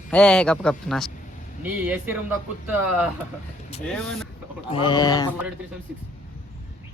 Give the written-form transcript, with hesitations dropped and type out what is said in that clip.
ಏ, ಗಪ್ ಗಪ್ ನಾ. ನೀ AC ರೂಮ್ದಾಗ ಕೂತ. ಏ. 376.